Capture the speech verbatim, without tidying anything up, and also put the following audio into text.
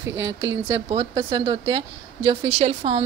Cleanser बहुत पसंद होते हैं जो फेशियल फॉर्म।